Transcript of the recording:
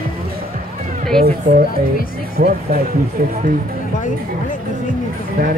Goes for a frontside 360.